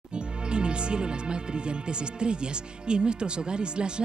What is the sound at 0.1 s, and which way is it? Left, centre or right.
Speech, right.